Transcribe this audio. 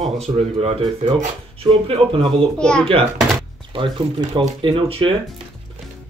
Oh, that's a really good idea, Theo. Shall we open it up and have a look what we get? It's by a company called Innocheer.